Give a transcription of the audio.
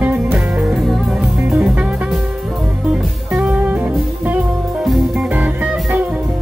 (no speech)